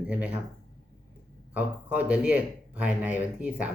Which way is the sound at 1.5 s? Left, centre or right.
Centre.